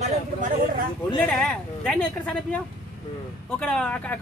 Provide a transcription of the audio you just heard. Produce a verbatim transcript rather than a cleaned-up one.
ఉన్నాడా? దాన్ని ఎక్కడ సనపియా? ఒక.